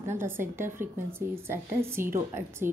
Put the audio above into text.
The center frequency is at a 0. At 0.